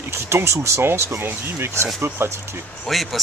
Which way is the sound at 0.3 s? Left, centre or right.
Right.